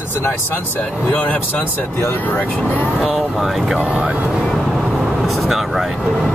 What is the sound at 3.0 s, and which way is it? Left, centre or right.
Speech, centre.